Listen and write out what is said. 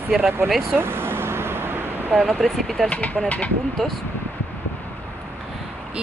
Cierra con eso, para no precipitarse y ponerle puntos.